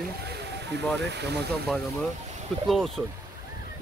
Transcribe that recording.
Mübarek Ramazan Bayramı kutlu olsun.